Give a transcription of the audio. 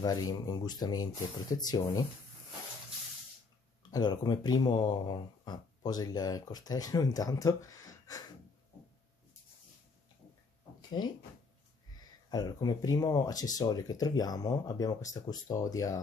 Vari imbustamenti e protezioni. Allora, come primo, posa il coltello intanto. Ok. Allora, come primo accessorio che troviamo abbiamo questa custodia.